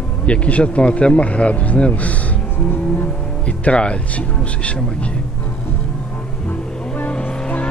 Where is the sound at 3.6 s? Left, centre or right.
Left.